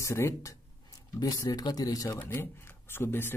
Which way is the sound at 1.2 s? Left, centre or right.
Left.